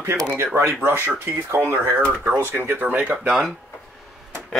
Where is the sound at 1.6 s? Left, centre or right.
Right.